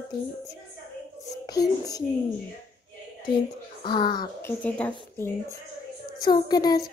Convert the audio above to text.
Dentes. Painting. Dentes. Ah, quer dizer das dentes. So gonna.